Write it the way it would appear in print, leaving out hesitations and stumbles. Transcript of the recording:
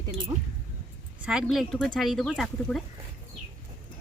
কেটে নেবো। সাইডগুলো একটু করে ছাড়িয়ে দেবো চাকুতে করে।